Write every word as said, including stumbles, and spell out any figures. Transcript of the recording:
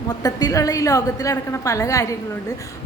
മൊത്തത്തിലുള്ള ഈ ലോകത്തിൽ നടക്കുന്ന പല കാര്യങ്ങളുണ്ട്.